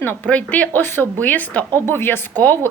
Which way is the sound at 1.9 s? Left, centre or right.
Left.